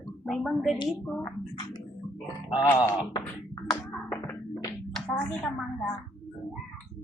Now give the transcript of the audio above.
May mangga dito. Ah. Saan kita mangga?